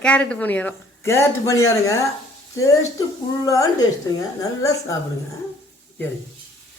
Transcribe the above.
Carrot பணியாரம். Carrot பணியாருங்க. Taste ஃபுல்லான டேஸ்ட்டுங்க. நல்லா சாப்பிடுங்க. சரி.